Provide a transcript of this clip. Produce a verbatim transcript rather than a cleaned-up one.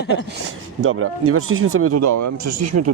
Dobra, i weszliśmy sobie tu dołem, przeszliśmy tu.